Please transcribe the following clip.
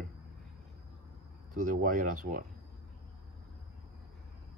To the wire as well.